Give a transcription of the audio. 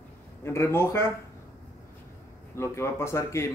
En remoja, lo que va a pasar que